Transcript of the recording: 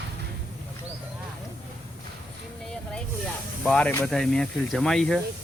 બારે બધાય મહેફિલ જમાઈ છે.